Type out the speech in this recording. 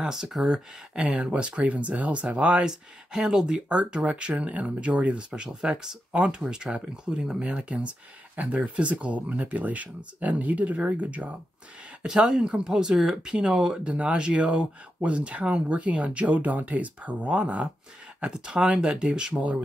Massacre and Wes Craven's The Hills Have Eyes, handled the art direction and a majority of the special effects on Tourist Trap, including the mannequins and their physical manipulations. And he did a very good job. Italian composer Pino Donaggio was in town working on Joe Dante's Piranha at the time that David Schmoeller was